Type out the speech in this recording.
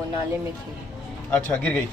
नाले में थी। अच्छा, गिर गई।